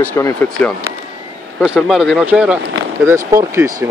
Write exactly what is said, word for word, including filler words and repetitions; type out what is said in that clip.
Rischia un'infezione. Questo è il mare di Nocera ed è sporchissimo.